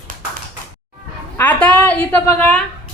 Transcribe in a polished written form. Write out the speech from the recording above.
आता इथं बघा.